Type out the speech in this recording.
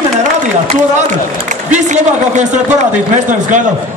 Ģimenē radījāt, to rādat. Vislabākā, ko jūs varat parādīt, mēs no jums gaidām.